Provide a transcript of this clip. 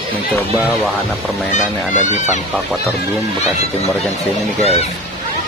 Mencoba wahana permainan yang ada di Fun Park Waterboom Bekasi Timur Regency ini nih guys.